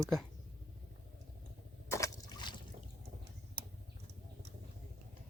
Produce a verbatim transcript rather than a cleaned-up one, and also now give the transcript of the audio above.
Ok.